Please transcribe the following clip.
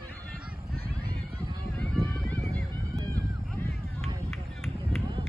I don't want to make it work because I just don't want to give it up.